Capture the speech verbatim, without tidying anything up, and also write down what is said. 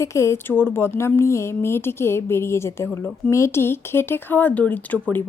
থেকে চোর বদনাম নিয়ে মেয়েটিকে বেরিয়ে যেতে হলো। মেয়েটি খেটে খাওয়া দরিদ্র পরিবার।